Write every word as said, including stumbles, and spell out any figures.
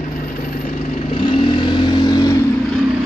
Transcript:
(no speech)